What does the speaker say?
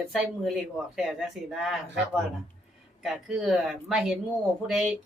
ใส่มือเลขออกแท้จังซี่นะแม่นบ่ล่ะ ก็คือมาเห็นงูผู้ใด